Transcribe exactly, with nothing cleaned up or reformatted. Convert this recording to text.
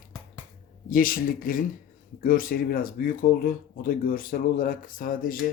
Yeşilliklerin görseli biraz büyük oldu. O da görsel olarak sadece.